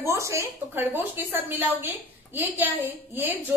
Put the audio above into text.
खरगोश है तो खरगोश के साथ मिलाओगे। ये क्या है? ये जो।